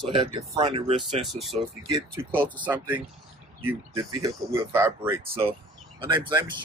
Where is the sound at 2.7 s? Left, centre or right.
Centre.